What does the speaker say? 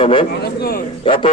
এত।